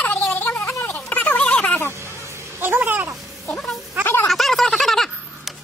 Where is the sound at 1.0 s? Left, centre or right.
Left.